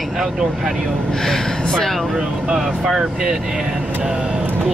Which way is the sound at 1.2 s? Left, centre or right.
Centre.